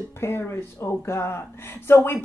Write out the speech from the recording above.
Perish, oh God. So we